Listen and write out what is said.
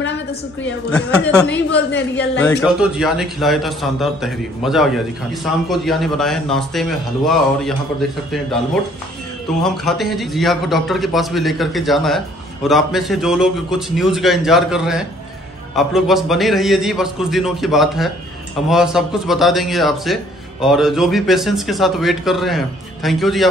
में तो शुक्रिया बोलते हैं, वैसे तो नहीं बोलते हैं रियल लाइफ में। कल तो जिया ने खिलाया था शानदार तहरी, मजा आ गया जी खाने। शाम को जिया ने बनाया है नाश्ते में हलवा और यहाँ पर देख सकते हैं दालमोट, तो हम खाते हैं जी। जिया को डॉक्टर के पास भी लेकर के जाना है। और आप में से जो लोग कुछ न्यूज़ का इंतजार कर रहे हैं, आप लोग बस बने रहिए जी, बस कुछ दिनों की बात है, हम वहाँ सब कुछ बता देंगे आपसे। और जो भी पेशेंस के साथ वेट कर रहे हैं, thank you ji.